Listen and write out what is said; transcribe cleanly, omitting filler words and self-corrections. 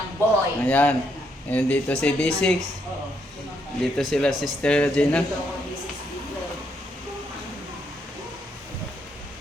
Boy. Ayan. Ayan dito si B6. Dito sila Sister Gina.